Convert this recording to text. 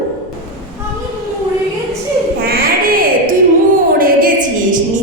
আমি মরে গেছি? হ্যাঁ রে, তুই মরে গেছিস।